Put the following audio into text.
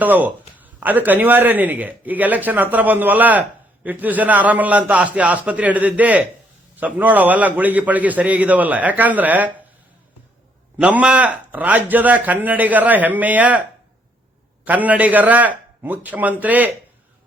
ಅದಾವು. ಅದಕ್ಕೆ ಅನಿವಾರ್ಯ ನಿನಗೆ. ಈಗ ಎಲೆಕ್ಷನ್ ಹತ್ರ ಬಂದ್ವಲ್ಲ, ಇಷ್ಟು ದಿವಸ ಆರಾಮಿಲ್ಲ ಅಂತ ಆಸ್ಪತ್ರೆ ಹಿಡಿದಿದ್ದೆ, ಸ್ವಲ್ಪ ನೋಡವಲ್ಲ, ಗುಳಿಗೆ ಪಳಿಗೆ ಸರಿಯಾಗಿದಾವಲ್ಲ. ಯಾಕಂದ್ರೆ ನಮ್ಮ ರಾಜ್ಯದ ಕನ್ನಡಿಗರ ಹೆಮ್ಮೆಯ ಕನ್ನಡಿಗರ ಮುಖ್ಯಮಂತ್ರಿ.